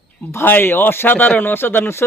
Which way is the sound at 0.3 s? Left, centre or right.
Left.